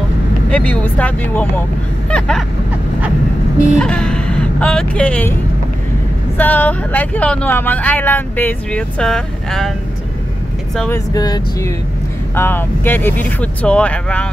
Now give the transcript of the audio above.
Maybe we'll start doing warm up. Okay, so like you all know, I'm an island-based realtor, and it's always good you get a beautiful tour around.